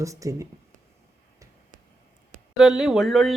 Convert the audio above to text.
ತೋರಿಸ್ತೀನಿ. ಇದರಲ್ಲಿ ಒಳ್ಳೊಳ್ಳೆ.